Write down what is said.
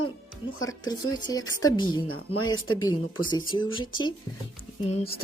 Ну, характеризується як стабільна, має стабільну позицію в житті.